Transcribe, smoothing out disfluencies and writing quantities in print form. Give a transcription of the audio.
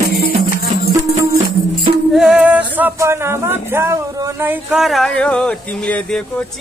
ए सपनामा फ्याउरो नै करायो तिमीले दिएको।